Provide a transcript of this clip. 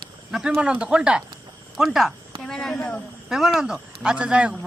না প্রেমানন্দ? কোনটা কোনটা? প্রেমানন্দ। আচ্ছা যাই হোক।